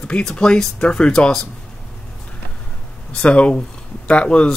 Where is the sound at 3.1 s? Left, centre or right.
Left.